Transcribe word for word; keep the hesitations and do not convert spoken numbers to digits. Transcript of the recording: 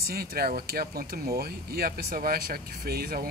Se entrar água aqui, a planta morre e a pessoa vai achar que fez alguma